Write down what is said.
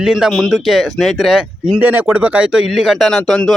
ಇಲ್ಲಿಂದ ಮುಂದಕ್ಕೆ ಸ್ನೇಹಿತರೆ ಹಿಂದೆನೇ ಕೊಡಬೇಕಾಯ್ತು. ಇಲ್ಲಿ ಗಂಟ ನಾನು ತಂದು.